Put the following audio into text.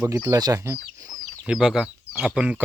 बघितलाच आहे. हे बघा, आपण.